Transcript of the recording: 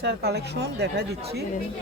Collection দেখা দিচ্ছি।